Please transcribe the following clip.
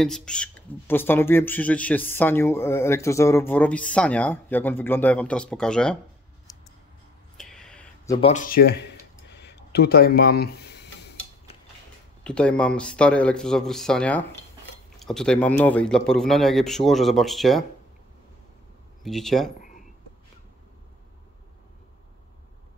Więc postanowiłem przyjrzeć się ssaniu, elektrozaworowi ssania. Jak on wygląda, ja Wam teraz pokażę. Zobaczcie, tutaj mam stary elektrozawór ssania, a tutaj mam nowy. I dla porównania, jak je przyłożę, zobaczcie. Widzicie?